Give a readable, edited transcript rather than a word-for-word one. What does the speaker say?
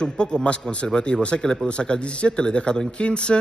Un poco más conservativo, sé que le puedo sacar 17, le he dejado en 15.